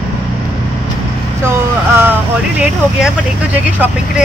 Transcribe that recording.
So already late हो गया है, बट एक दो जगह शॉपिंग के लिए।